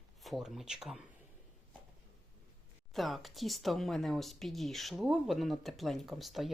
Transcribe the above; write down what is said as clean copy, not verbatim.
Формочка. Так, тісто у мене ось підійшло, воно на тепленькому стояло.